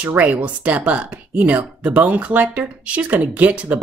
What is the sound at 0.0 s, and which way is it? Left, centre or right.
Speech, right.